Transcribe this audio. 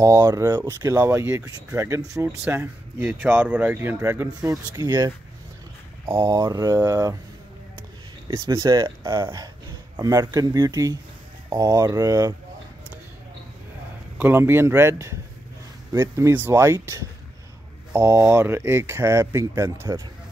और उसके अलावा ये कुछ ड्रैगन फ्रूट्स हैं, ये 4 वैरायटियाँ ड्रैगन फ्रूट्स की है। और इसमें से अमेरिकन ब्यूटी और Colombian red, Vietnamese white और एक है पिंक पैंथर।